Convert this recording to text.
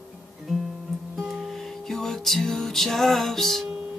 You work two jobs.